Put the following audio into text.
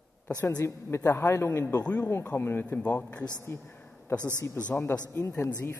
Dass, wenn sie mit der Heilung in Berührung kommen, mit dem Wort Christi, dass es sie besonders intensiv